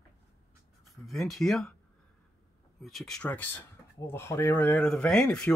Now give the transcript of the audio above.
Vent here, which extracts all the hot air out of the van if you